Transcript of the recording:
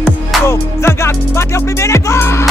Gol, Zangado, bateu o primeiro, é gol!